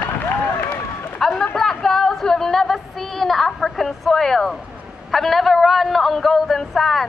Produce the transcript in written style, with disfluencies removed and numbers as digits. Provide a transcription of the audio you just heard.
I'm the black girls who have never seen African soil, have never run on golden sand.